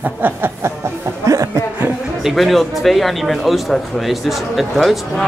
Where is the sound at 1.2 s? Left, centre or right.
Right.